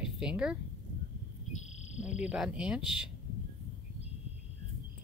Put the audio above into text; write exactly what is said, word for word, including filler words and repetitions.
My finger, maybe about an inch.